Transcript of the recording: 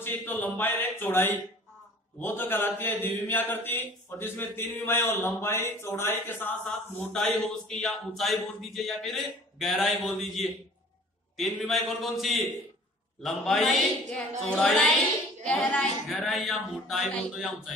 एक तो लंबाई और एक चौड़ाई, वो तो कहलाती है द्विविमी आकृति। और जिसमें तीन विमाएं और लंबाई चौड़ाई के साथ साथ मोटाई हो उसकी, या ऊंचाई बोल दीजिए या फिर गहराई बोल दीजिए। तीन विमाएं कौन कौन सी? लंबाई, चौड़ाई, गहराई या मोटाई बोल दो या ऊंचाई।